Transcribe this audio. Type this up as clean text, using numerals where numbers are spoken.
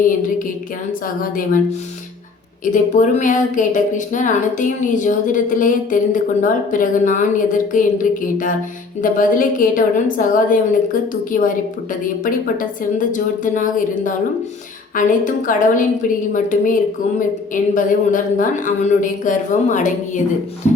என்று கேட்கிறான் சகாதேவன். இதை பொறுமையாக கேட்ட கிருஷ்ணர், அனைத்தையும் நீ ஜோதிடத்திலேயே தெரிந்து கொண்டால் பிறகு நான் எதற்கு என்று கேட்டார். இந்த பதிலை கேட்டவுடன் சகாதேவனுக்கு தூக்கி வாரி போட்டது. எப்படிப்பட்ட சிறந்த ஜோதிடனாக இருந்தாலும் அனைத்தும் கடவுளின் பிடியில் மட்டுமே இருக்கும் என்பதை உணர்ந்தான். அவனுடைய கர்வம் அடங்கியது.